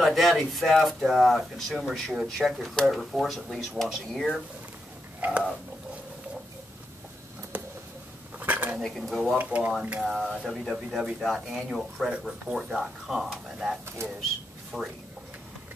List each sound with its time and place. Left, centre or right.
0.0 s speech: centre
5.2 s speech: right
7.5 s a sound: right
8.4 s dishes: right
8.8 s speech: centre
9.4 s speech: centre
10.0 s speech: centre